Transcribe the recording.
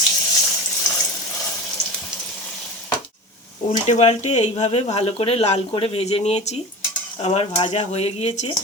উল্টে পাল্টে এইভাবে ভালো করে লাল করে ভেজে নিয়েছি। আমার ভাজা হয়ে গিয়েছে।